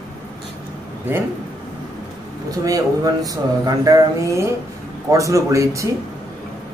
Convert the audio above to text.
দেন প্রথমে অভিমান গানটার আমি কর্ডসগুলো বলে দিচ্ছি।